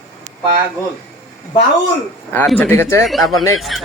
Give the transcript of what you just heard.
পাগল। বাউল। আচ্ছা ঠিক আছে, তারপর নেক্সট।